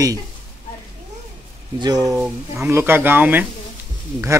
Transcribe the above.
जो हम लोग का गांव में घर।